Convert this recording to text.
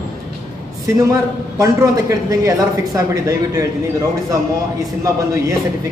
Cinema ಪಂಡ್ರು ಅಂತ ಕೇಳ್ತಿದ್ದಂಗೆ ಎಲ್ಲರೂ fix ಆಗಿಬಿಡಿ, ದಯವಿಟ್ಟು ಹೇಳ್ತೀನಿ. ಇದು ರೌಡಿಸಮ್ಮು. ಈ ಸಿನಿಮಾ ಬಂದು ಎ ಸರ್ಟಿಫಿಕೇಟ್.